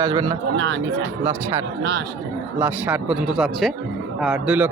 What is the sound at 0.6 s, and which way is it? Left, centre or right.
Speech, right.